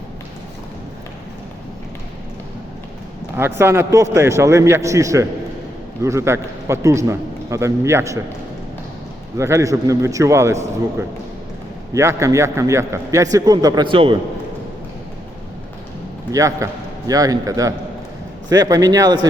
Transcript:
Оксана, товтаєш, але м'якшіше. Дуже так потужно. Треба м'якше. Взагалі, щоб не відчувались звуки. М'ягко, м'ягко, м'ягко. 5 секунд допрацьовуємо. М'ягко, м'ягенько, да. Все, помінялися.